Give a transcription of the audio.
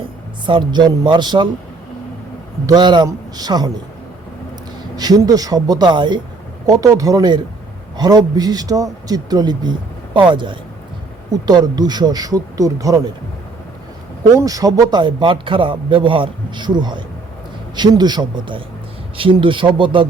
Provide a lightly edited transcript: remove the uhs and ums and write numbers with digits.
Sir John Marshall, Dayaram Sahni. Sindhu সভ্যতায় কত ধরনের হরফ বিশিষ্ট চিত্রলিপি পাওয়া যায়? উত্তর 270 ধরনের। কোন সভ্যতায় বাটখারা ব্যবহার শুরু হয়? সিন্ধু সভ্যতায়। সিন্ধু সভ্যতা।